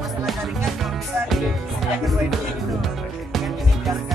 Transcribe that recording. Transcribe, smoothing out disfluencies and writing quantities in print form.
Masalah jaringan kalau bisa disediakan wifi gitu. Kan ini biar.